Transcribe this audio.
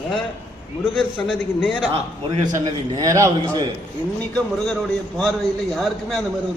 முருகர் சன்னதிக்கு நேரா, முருகர் சன்னதி நேராக அவருக்கு. இன்னைக்கும் முருகருடைய பார்வையில் யாருக்குமே அந்த மாதிரி ஒரு